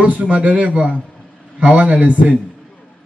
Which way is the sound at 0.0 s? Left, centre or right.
Right.